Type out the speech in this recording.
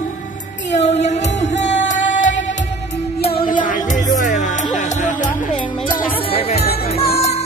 又有黑又有 ถ่ายพี่ด้วยล่ะ ร้องเพลงไหมคะ ไม่ไม่ไม่。